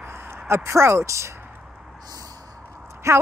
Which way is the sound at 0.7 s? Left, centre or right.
Right.